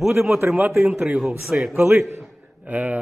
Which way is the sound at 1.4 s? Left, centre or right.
Centre.